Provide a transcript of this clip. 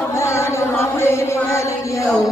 الرحمن الرحيم. مالك يوم.